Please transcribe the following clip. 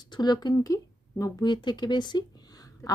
স্থূলকেন্দ্রী 90-এর থেকে বেশি।